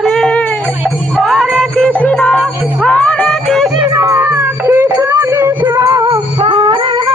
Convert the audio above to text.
Hare Krishna Hare Krishna Krishna Krishna Hare.